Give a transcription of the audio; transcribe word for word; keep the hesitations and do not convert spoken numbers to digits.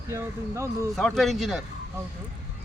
ಯಾವುದರಿಂದ ಒಂದು software engineer. ಹೌದು.